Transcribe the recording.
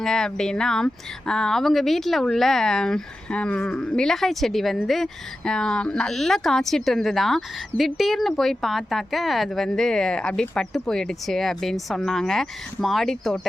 அப்படின்னா அவங்க வீட்டில் உள்ள மிளகாய் செடி வந்து நல்லா காய்ச்சிட்டு இருந்துதான். திடீர்னு போய் பார்த்தாக்க அது வந்து அப்படியே பட்டு போயிடுச்சு அப்படின்னு சொன்னாங்க. மாடி தோட்ட.